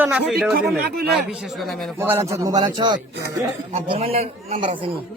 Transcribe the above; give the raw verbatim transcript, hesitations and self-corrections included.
সঠিক খবর না কইলে। মোবাইল আছে, মোবাইল আছে, আব্দুর রহমানের নাম্বার আছে নি?